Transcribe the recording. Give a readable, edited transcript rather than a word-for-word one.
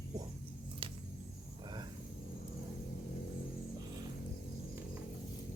โอ้ ปลา